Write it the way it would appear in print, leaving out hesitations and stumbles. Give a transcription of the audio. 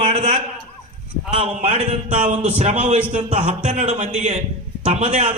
ಮಾಡಿದಾಗ ಆ ಮಾಡಿದಂತ ಒಂದು ಶ್ರಮ ವಹಿಸಿದಂತ 12 ಮಂದಿಗೆ ತಮ್ಮದೇ ಆದ.